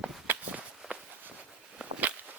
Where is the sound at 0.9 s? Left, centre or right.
Right.